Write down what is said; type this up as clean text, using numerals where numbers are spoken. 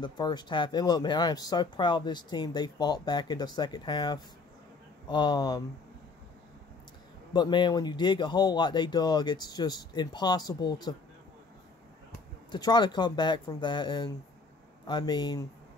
The first half. And look, man, I am so proud of this team. They fought back in the second half. But, man, when you dig a hole like they dug, it's just impossible to try to come back from that. And, I mean,